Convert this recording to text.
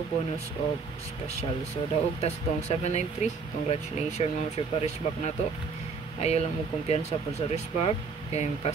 Bonus of special. So daog tas tong 793. Congratulations, ma'am sir, pa back na to. Ayaw lang mo kumpiyansa po sa back kay.